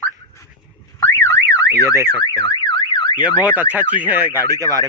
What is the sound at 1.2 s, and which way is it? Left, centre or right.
Car alarm, left.